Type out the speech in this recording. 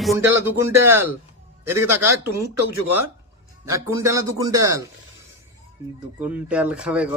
Quintal না 2 quintal? এদিকে তাকা, একটু মুখটা উঁচু কর। 1 কুইন্টাল না 2 কুইন্টাল? 2 কুইন্টাল খাবে।